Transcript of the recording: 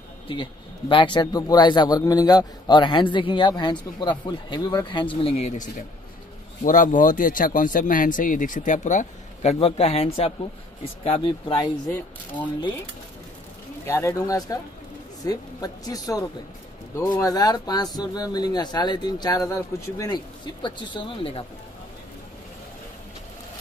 ठीक है। Back side पे पूरा ऐसा वर्क मिलेगा और हैंड्स देखेंगे आप, हैंड्स पे पूरा full heavy work hands मिलेंगे। ये देख सकते हैं पूरा बहुत ही अच्छा कॉन्सेप्ट में हैंड्स है। ये देख सकते हैं आप पूरा कटवर्क का हैंड्स है आपको। इसका भी प्राइस है ओनली, क्या रेट होगा इसका, सिर्फ 2500 रुपये, 2500 रुपये मिलेगा। 3,500-4,000 कुछ भी नहीं, सिर्फ 2500 में मिलेगा आपको।